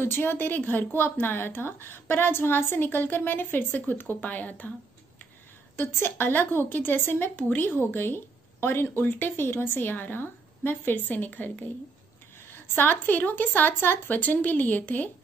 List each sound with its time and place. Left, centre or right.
0.0 s a woman's voice: left
5.8 s a woman's voice: left
12.4 s a woman's voice: left